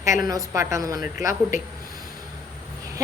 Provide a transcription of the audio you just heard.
Helen of Sparta എന്ന് പറഞ്ഞിട്ടുള്ള ആ കുട്ടി.